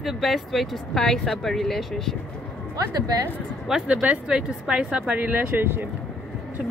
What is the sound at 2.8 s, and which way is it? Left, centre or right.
Speech, right.